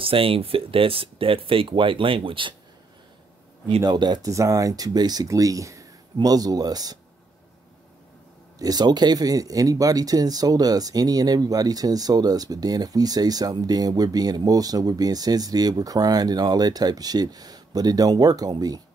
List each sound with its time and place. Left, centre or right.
1.0 s speech: right
3.8 s speech: right
4.2 s speech: right
5.3 s speech: right
8.5 s speech: right